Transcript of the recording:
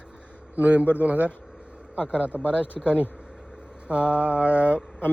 November 2011. तर बऱ्याच ठिकाणी.